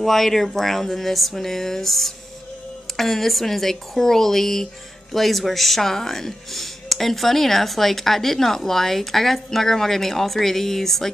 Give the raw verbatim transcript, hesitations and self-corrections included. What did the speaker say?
Lighter brown than this one is. And then this one is a corally Glazewear Shine. And funny enough, like, I did not like, I got, my grandma gave me all three of these, like,